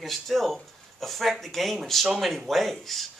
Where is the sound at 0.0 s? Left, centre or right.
Centre.